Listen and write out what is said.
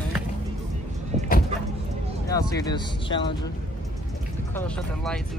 Y'all see this Challenger? The color shut the lights.